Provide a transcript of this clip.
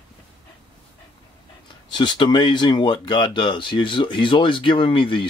It's just amazing what God does. He's always giving me these